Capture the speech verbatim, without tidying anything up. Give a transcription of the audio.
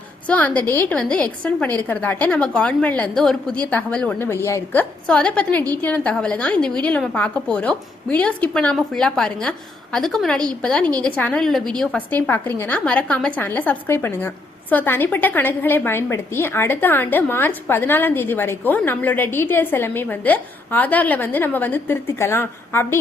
So அந்த date வந்து extend பண்ணியிருக்கிறதாட்ட நம்ம கவர்மெண்ட்லேருந்து ஒரு புதிய தகவல் ஒன்று வெளியாயிருக்கு. ஸோ அதை பற்றின டீட்டெயிலான தகவலை தான் இந்த வீடியோ நம்ம பார்க்க போகிறோம். வீடியோ ஸ்கிப் பண்ணாமல் ஃபுல்லாக பாருங்கள். அதுக்கு முன்னாடி இப்போ தான் நீங்கள் எங்கள் சேனலில் உள்ள video first time பார்க்குறீங்கன்னா மறக்காம சேனலை சப்ஸ்கிரைப் பண்ணுங்கள். ஸோ தனிப்பட்ட கணக்குகளை பயன்படுத்தி அடுத்த ஆண்டு மார்ச் பதினாலாம் தேதி வரைக்கும் நம்மளோட டீட்டெயில்ஸ் எல்லாமே வந்து ஆதாரில் வந்து நம்ம வந்து திருத்திக்கலாம் அப்படி.